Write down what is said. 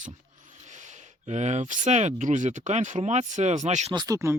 Все, друзі, така інформація. Значить, в наступному